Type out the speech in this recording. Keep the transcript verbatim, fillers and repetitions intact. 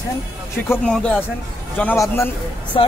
শিক্ষক মহোদয় আছেন, জনাব আদনান স্যার।